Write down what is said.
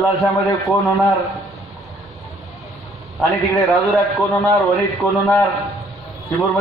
बल्लारशामध्ये कोण होणार आणि तिकडे राजुरात कोण होणार, वणीत कोण होणार, चिमूरमध्ये.